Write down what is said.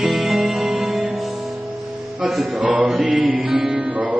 At the dawning.